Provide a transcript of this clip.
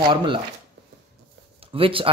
Formula which I